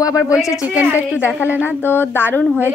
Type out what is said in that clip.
আবার বলছে চিকেনটা একটু দেখালে না, তো দারুণ হয়েছে।